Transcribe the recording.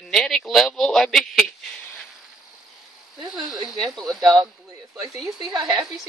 Genetic level, I mean, this is an example of dog bliss. Like, do you see how happy she